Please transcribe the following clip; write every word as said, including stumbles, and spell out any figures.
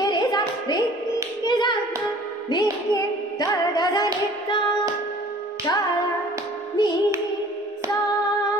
रे सा रे रे सा नी ध ग ध रे सा ध नी सा।